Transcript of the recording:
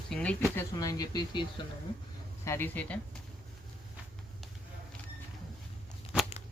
Single pieces ఉన్నాయని చెప్పేసి ఇస్తున్నాము శారీస్ అయితే.